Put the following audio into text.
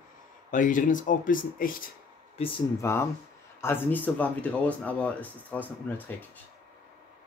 Weil hier drin ist auch ein bisschen echt, bisschen warm. Also nicht so warm wie draußen, aber es ist draußen unerträglich.